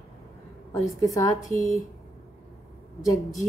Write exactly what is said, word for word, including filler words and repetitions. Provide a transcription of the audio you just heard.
और इसके साथ ही जगजीत।